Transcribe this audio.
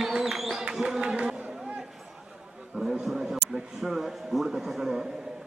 रायेश्वराच्या लक्ष गुण त्याच्याकडे आहे.